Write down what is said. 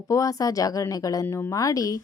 ಉಪವಾಸ ಜಾಗರಣೆಗಳನ್ನು ಮಾಡಿ.